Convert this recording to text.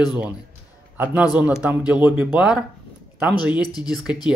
Зоны. Одна зона там, где лобби-бар, там же есть и дискотека.